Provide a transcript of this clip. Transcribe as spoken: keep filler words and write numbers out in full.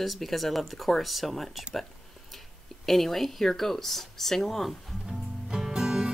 Because I love the chorus so much. But anyway, here goes. Sing along.